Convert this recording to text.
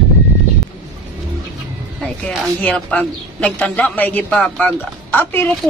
Ay, kaya ang hirap pag nagtanda, maigi pa pag, pero kung